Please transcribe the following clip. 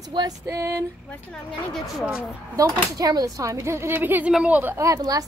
It's Weston. Weston, I'm gonna get you off. Don't push the camera this time. He doesn't remember what happened last